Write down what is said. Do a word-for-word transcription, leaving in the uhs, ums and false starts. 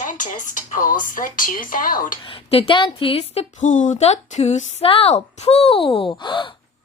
Dentist pulls the tooth out. The dentist pulled the tooth out. Pull.